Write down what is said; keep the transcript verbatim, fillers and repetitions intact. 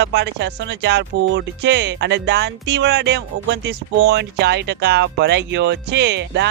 સપાટી છસો ને ચાર ફૂટ છે અને દાંતીવાડા ડેમ ઓગણત્રીસ પોઈન્ટ ચાલીસ ટકા ભરાઈ ગયો છે.